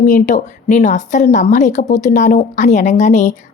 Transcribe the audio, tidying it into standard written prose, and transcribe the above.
ఏంటో నేను అస్సలు నమ్మలేకపోతున్నాను అని అనగానే.